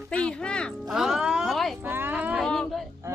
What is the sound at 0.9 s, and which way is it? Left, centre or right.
Speech, centre.